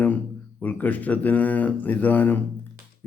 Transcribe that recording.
ഉത്കൃഷ്ടത്തിന് നിദാനം.